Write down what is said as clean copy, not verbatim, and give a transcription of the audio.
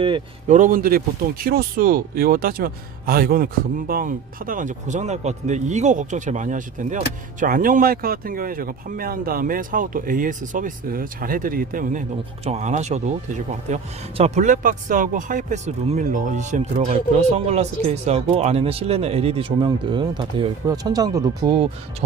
여러분들이 보통 키로수 이거 따지면 아, 이거는 금방 타다가 이제 고장 날 것 같은데 이거 걱정 제일 많이 하실 텐데요. 지금 안녕 마이카 같은 경우에 제가 판매한 다음에 사후 또 AS 서비스 잘 해드리기 때문에 너무 걱정 안 하셔도 되실 것 같아요. 자, 블랙박스하고 하이패스 룸밀러 ECM 들어가 있고요. 선글라스 케이스하고 안에는 실내는 LED 조명등 다 되어 있고요. 천장도 루프.